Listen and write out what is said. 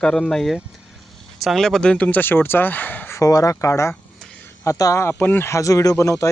कारण नाही आहे. चांगल्या पद्धतीने तुमचा शेवटचा फवारा काढा. आता आपण हा जो व्हिडिओ बनवत आहे.